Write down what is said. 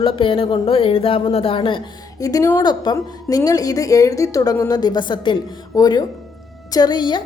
പേന കൊണ്ടോ എഴുതാവുന്നതാണ്. ഇതിനോടൊപ്പം നിങ്ങൾ ഇത് എഴുതി തുടങ്ങുന്ന ദിവസത്തിൽ ഒരു ചെറിയ